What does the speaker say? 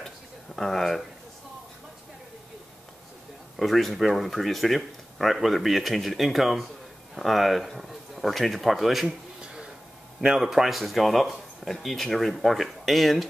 Those reasons we were in the previous video, all right, whether it be a change in income or change in population. Now the price has gone up at each and every market, and